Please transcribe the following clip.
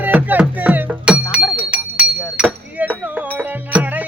கட்டு என்னோட நடை.